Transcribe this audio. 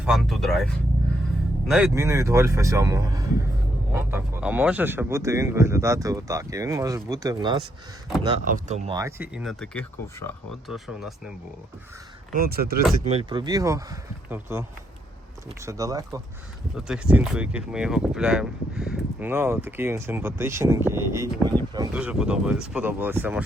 Fun to drive. На відміну від Гольфа 7. Отак от. А може ще бути він виглядати отак. І він може бути в нас на автоматі і на таких ковшах. От то, що в нас не було. Ну, це 30 миль пробігу. Тобто тут ще далеко до тих цін, по яких ми його купляємо. Ну, але такий він симпатичненький, і мені прям дуже сподобалася машина.